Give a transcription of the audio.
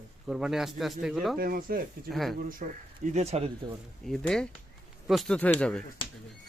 কোরবানি আস্তে আস্তে এগুলো টাইম আছে, কিছু কিছু গরু সব ঈদে ছাড়ে দিতে পারবে। ঈদে প্রস্তুত হয়ে যাবে।